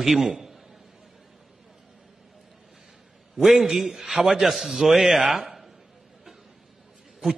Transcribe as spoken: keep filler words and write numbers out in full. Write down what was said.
Muhimu. Wengi hawajazoea.